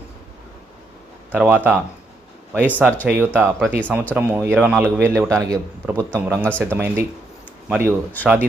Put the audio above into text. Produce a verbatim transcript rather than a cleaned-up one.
తర్వాత వైఎస్ఆర్ చేయూత ప్రతి సంవత్సరము ఇరవై నాలుగు వేలు ఇవ్వడానికి ప్రభుత్వం రంగం సిద్ధమైంది. మరియు షాదీ.